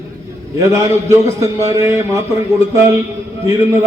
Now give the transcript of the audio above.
ഏതാനും ഉദ്യോഗസ്ഥന്മാരെ മാത്രം കൊടുത്താൽ തീരുന്നതാ.